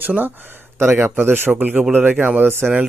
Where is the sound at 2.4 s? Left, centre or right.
Right.